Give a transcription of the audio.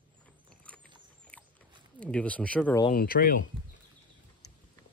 Give us some sugar along the trail.